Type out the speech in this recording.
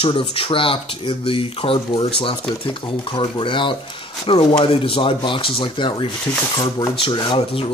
Sort of trapped in the cardboard, so I have to take the whole cardboard out. I don't know why they design boxes like that where you have to take the cardboard insert out. It doesn't